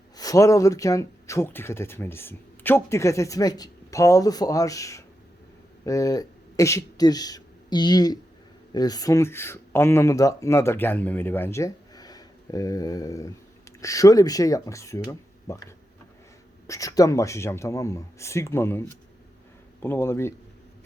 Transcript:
Far alırken çok dikkat etmelisin. Çok dikkat etmek pahalı far eşittir iyi sonuç anlamına da gelmemeli bence. Şöyle bir şey yapmak istiyorum. Bak. Küçükten başlayacağım, tamam mı? Sigma'nın bunu bana bir